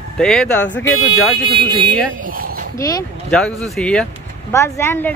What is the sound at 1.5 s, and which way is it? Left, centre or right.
Speech, right.